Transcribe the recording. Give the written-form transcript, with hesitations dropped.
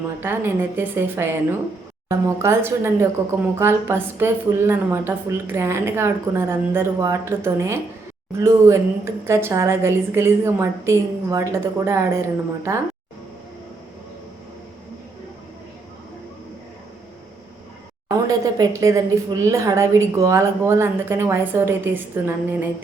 అనమాట. నేనైతే సేఫ్ అయ్యాను. ముఖాలు చూడండి, ఒక్కొక్క ముఖాలు పసుపే ఫుల్ అనమాట. ఫుల్ గ్రాండ్గా ఆడుకున్నారు అందరూ వాటర్తోనే. గుడ్లు ఎంత చాలా గలీజ్ గలీజ్గా మట్టి వాటిలతో కూడా ఆడారనమాట. సౌండ్ అయితే పెట్టలేదండి, ఫుల్ హడావిడి గోల గోల, అందుకని వాయిస్ ఓవర్ అయితే ఇస్తున్నాను నేనైతే.